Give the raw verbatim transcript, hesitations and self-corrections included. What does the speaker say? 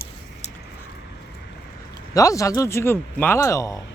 나도 자주 지금 많아요.